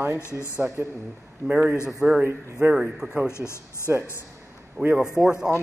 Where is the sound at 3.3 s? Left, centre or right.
Left.